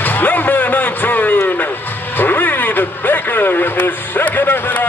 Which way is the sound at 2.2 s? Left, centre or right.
Left.